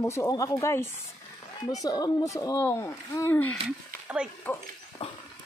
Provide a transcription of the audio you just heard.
Musuong ako, guys. Musuong, musuong. Aray ko.